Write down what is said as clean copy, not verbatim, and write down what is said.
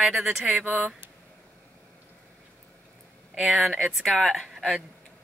Side of the table, and it's got a